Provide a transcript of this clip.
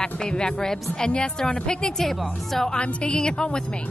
Baby back ribs. And yes, they're on a picnic table, so I'm taking it home with me.